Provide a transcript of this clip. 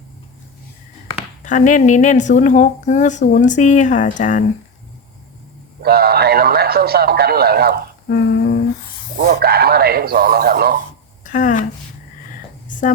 ถ้าเน้นนี้เน้น06หรือ04ค่ะอาจารย์ ก็ให้น้ำหนักซ้ำๆกันแหละครับ อืม มีโอกาสมาได้ทั้งสองเนาะครับเนาะ ค่ะ